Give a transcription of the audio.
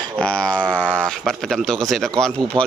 บัตรประจำตัวเกษตรกรผู้เพาะ